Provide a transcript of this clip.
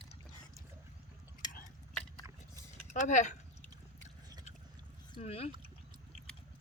โอเค